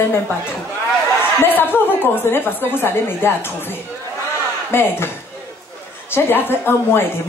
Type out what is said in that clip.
Même pas trop. Mais ça peut vous concerner parce que vous allez m'aider à trouver. M'aide. J'ai déjà fait un mois et demi.